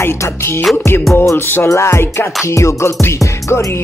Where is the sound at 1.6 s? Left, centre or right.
Left.